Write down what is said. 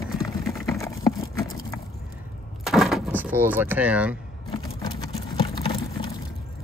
As full as I can.